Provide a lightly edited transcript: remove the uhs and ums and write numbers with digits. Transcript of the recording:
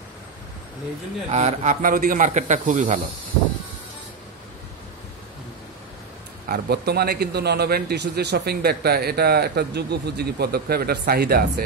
মানে এই জন্যই আর কি। আর আপনার ওদিকে মার্কেটটা খুবই ভালো। আর বর্তমানে কিন্তু ননওভেন টিস্যু যে শপিং ব্যাগটা, এটা একটা যুগোপযোগী পদক্ষেপ, এটার চাহিদা আছে।